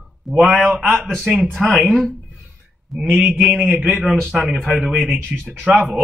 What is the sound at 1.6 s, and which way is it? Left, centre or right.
Speech, centre.